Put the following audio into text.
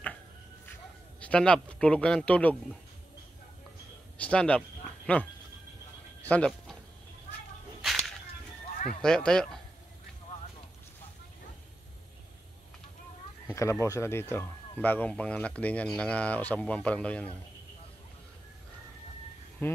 Stand up. Tulog ka ng tulog. Stand up. No. Stand up. Tayo, tayo. May kalabaw sila dito. Bagong panganak din yan. Nga isang buwan pa lang daw yan eh.